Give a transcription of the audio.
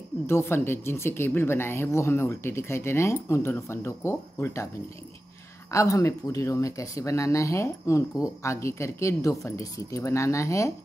दो फंदे जिनसे केबल बनाए हैं वो हमें उल्टे दिखाई दे रहे हैं, उन दोनों फंदों को उल्टा बिन लेंगे। अब हमें पूरी रो में कैसे बनाना है, उनको आगे करके दो फंदे सीधे बनाना है।